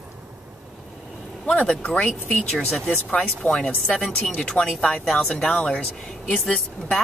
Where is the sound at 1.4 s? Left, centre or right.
Left.